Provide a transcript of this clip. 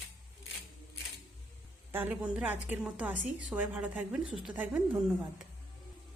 তাহলে বন্ধুরা, আজকের মতো আসি। সবাই ভালো থাকবেন, সুস্থ থাকবেন। ধন্যবাদ।